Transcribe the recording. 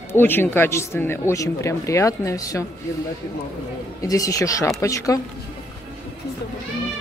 Очень качественные, очень прям приятное все. И здесь еще шапочка.